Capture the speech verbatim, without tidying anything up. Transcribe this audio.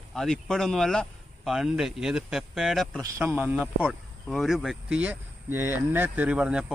അതിപ്പോഴൊന്നുമല്ല, പണ്ട് ഏത് പെപ്പയുടെ പ്രശ്നം വന്നപ്പോൾ ഒരു വ്യക്തിയെ എന്നെ തെറി പറഞ്ഞപ്പോൾ.